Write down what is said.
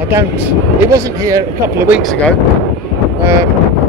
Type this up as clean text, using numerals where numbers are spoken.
It wasn't here a couple of weeks ago.